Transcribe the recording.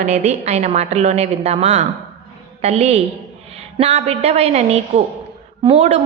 అనేది ఆయన మాటల్లోనే విందామా? తల్లి, నా బిడ్డవైన నీకు 3